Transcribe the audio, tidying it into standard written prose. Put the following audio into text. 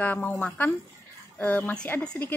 Mau makan masih ada sedikit.